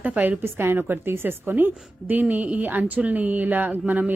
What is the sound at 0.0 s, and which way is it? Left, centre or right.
A woman's voice, right.